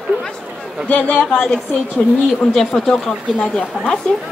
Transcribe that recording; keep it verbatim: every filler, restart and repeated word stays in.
Der Lehrer Alexei Tscherny und der Fotograf Gennady Afanasiev.